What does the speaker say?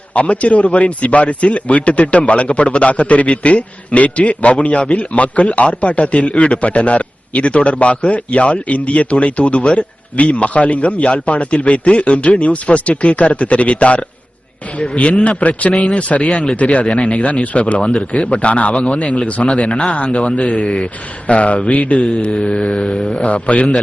அமைச்சர் ஒருவரின் சிபாரிசில் வீட்டுத் திட்டம் வழங்கப்படுவதாக தெரிவித்து நேற்று வவுனியாவில் மக்கள் ஆர்ப்பாட்டத்தில் ஈடுபட்டனர். இது தொடர்பாக யாழ் இந்திய துணை தூதுவர் we Mahalingam யாழ்ப்பாணத்தில் வைத்து இன்று நியூஸ் ஃபர்ஸ்டுக்கு கருத்து தெரிவித்தார். என்ன பிரச்சனைன்னு சரியா எங்களுக்கு தெரியாது. ஏன்னா இன்னைக்கு தான் நியூஸ் பேப்பர்ல வந்திருக்கு. பட் ஆனா அவங்க வந்து எங்களுக்கு சொன்னது என்னன்னா, அங்க வந்து வீடு பகிர்ந்து.